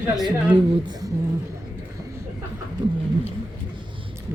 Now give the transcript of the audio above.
Особливо це.